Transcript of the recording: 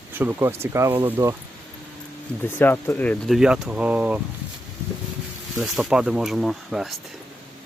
Щоб когось цікавило, до 10, до 9 листопада можемо вести.